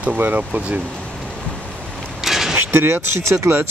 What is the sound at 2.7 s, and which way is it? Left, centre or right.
Speech, right.